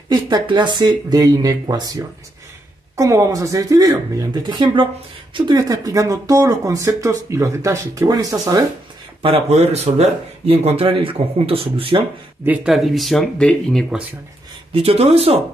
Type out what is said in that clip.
esta clase de inecuaciones. ¿Cómo vamos a hacer este video? Mediante este ejemplo, yo te voy a estar explicando todos los conceptos y los detalles que vos necesitas saber para poder resolver y encontrar el conjunto solución de esta división de inecuaciones. Dicho todo eso,